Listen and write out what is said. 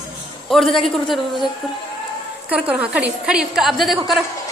और उधर जाके करो, उधर जाके करो, करो करो, हाँ खड़ी खड़ी, अब देखो करो।